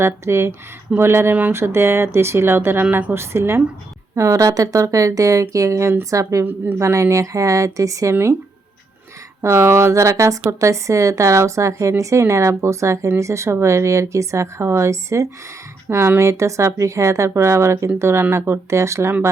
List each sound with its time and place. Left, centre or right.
0.0 s speech: right
4.1 s a woman's voice: right
6.4 s a woman's voice: right
6.7 s a woman's voice: right
9.4 s a woman's voice: right